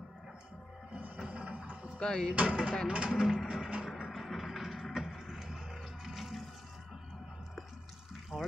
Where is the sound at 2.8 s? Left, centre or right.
Right.